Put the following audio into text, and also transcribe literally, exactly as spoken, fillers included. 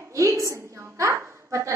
एक संख्याओं का पता।